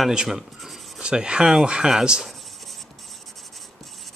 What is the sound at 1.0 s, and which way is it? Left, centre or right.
Speech, centre.